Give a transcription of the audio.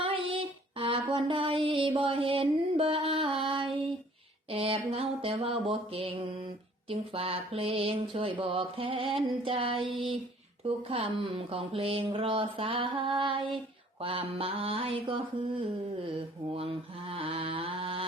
หากวันใดบ่เห็นเบอร์อ้าย แอบเหงาแต่เว้าบ่เก่ง จึงฝากเพลงช่วยบอกแทนใจ ทุกคำของเพลงรอสาย ความหมายก็คือห่วงหา